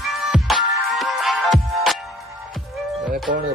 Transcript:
ଦାଦା, କ'ଣ?